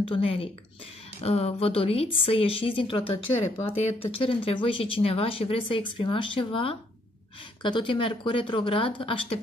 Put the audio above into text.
Întuneric. Vă doriți să ieșiți dintr-o tăcere, poate e tăcere între voi și cineva și vreți să exprimați ceva, că tot e Mercur retrograd, așteptați.